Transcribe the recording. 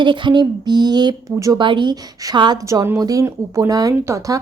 এখানে বিয়ে, পুজো বাড়ি, সাধ, জন্মদিন, উপনয়ন তথা।